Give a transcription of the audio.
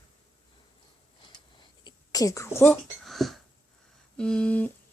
이렇게 두고.